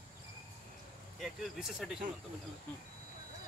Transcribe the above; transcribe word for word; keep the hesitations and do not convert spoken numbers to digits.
हे actually resuscitation म्हणतो आपण याला.